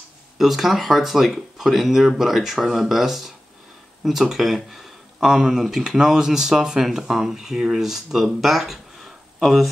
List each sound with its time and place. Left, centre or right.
0.4 s speech: centre